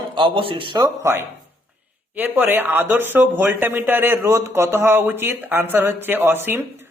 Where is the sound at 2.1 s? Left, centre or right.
Right.